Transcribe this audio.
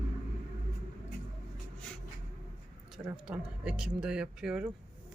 Bu taraftan ekim de yapıyorum.